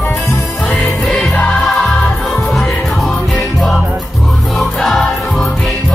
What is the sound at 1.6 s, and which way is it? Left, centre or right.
Music, centre.